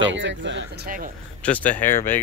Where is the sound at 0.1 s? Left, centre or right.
Right.